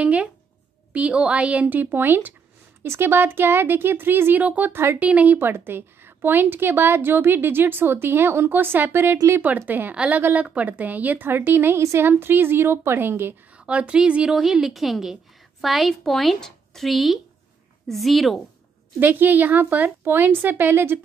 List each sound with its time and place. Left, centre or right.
0.0 s a woman's voice: centre; by 13.3 s right
13.6 s speech: centre
14.5 s speech: centre
18.9 s a woman's voice: right